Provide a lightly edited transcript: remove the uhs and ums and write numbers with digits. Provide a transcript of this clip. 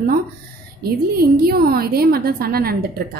இதுலேயும் இங்கேயும் இதே மாதிரி தான் சண்டை நடந்துட்டுருக்கா.